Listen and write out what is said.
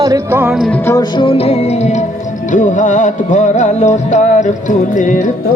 কণ্ঠ শুনে দুহাত ভরালো তার ফুলের।